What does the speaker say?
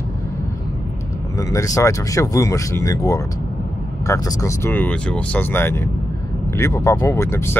Нарисовать вообще вымышленный город, как-то сконструировать его в сознании, либо попробовать написать.